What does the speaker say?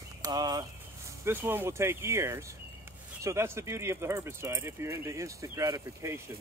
This one will take years. So that's the beauty of the herbicide if you're into instant gratification.